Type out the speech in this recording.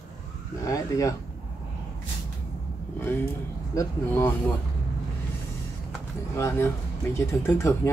Đấy, thấy chưa? Đấy, rất là ngon luôn. Đấy, các bạn nhá, mình sẽ thưởng thức thử nha.